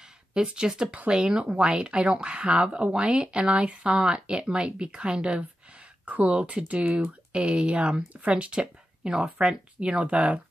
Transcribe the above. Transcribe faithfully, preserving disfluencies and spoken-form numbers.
It's just a plain white. I don't have a white, and I thought it might be kind of cool to do a um, French tip, you know, a French, you know, the